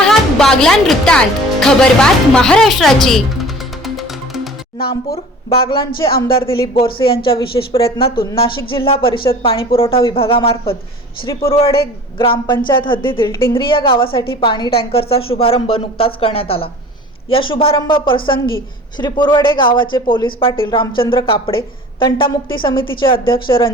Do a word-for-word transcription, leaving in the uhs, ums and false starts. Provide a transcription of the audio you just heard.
आहात बागलाण वृत्तांत, खबरबात महाराष्ट्राची. नामपूर बागलाणचे आमदार दिलीप बोरसे यांच्या विशेष प्रयत्नातून नाशिक जिल्हा परिषद पाणीपुरवठा विभागामार्फत श्रीपुरवडे ग्रामपंचायत हद्दीतील टिंगरी या गावासाठी पाणी टँकरचा शुभारंभ नुकताच करण्यात आला. या शुभारंभ प्रसंगी श्रीपुरवडे गावाचे पोलीस पाटील रामचंद्र कापडे, तंटामुक्ती समितीचे अध्यक्ष.